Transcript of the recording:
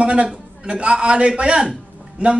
Mga nag-aalay pa yan ng